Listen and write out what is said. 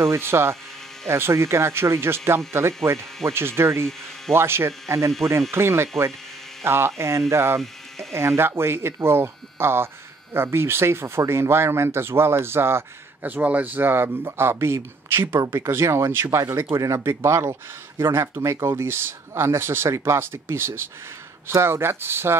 So you can actually just dump the liquid, which is dirty, wash it, and then put in clean liquid, and that way it will be safer for the environment, as well as be cheaper, because you know, once you buy the liquid in a big bottle, you don't have to make all these unnecessary plastic pieces. So that's